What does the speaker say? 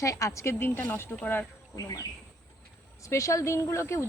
আজকের দিনটা নষ্ট করার কোনো মানে। স্পেশাল দিনগুলোকে।